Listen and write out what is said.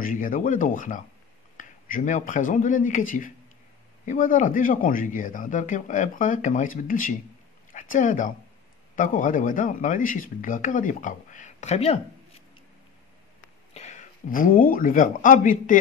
Conjugué هذا هو اللي دوخنا. Je mets au présent de l'indicatif. ايوا هذا راه déjà conjugué، هذا كيبقى هكا ما غيتبدلش حتى هذا، d'accord؟ هذا وهذا ما غاديش يتبدلوا، هكا غادي يبقاو. Très bien. Vous, le verbe habiter.